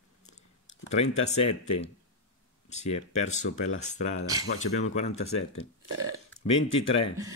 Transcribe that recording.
37. Si è perso per la strada. Qua ci abbiamo il 47. 23.